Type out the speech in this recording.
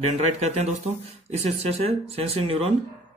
Dendrite कहते हैं दोस्तों। इस हिस्से से सेंसरी न्यूरॉन।